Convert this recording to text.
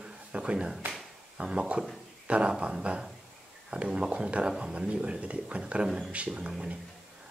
ꯑꯩꯈꯣꯏꯅ ꯃꯈꯨꯠ 10 ꯄꯥꯟꯕ ꯑꯗꯨꯒ ꯃꯈꯣꯡ 10 ꯄꯥꯟꯕ ꯃꯤ ꯑꯣꯏꯔꯒꯗꯤ ꯑꯩꯈꯣꯏꯅ ꯀꯔꯝꯅ ꯅꯨꯡꯁꯤꯕ ꯉꯝꯒꯅꯤ?